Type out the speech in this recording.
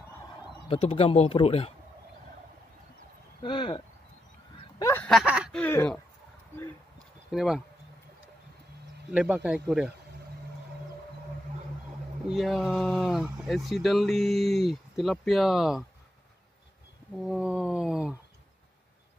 Lepas tu pegang bawah perut dia. Tengok. Sini bang. Lebarkan ekor dia. Ya, accidentally tilapia. Oh.